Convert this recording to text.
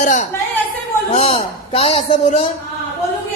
जरा. नहीं, ऐसे बोलू. हा, काय असं बोला? हाँ, बोलूंगी.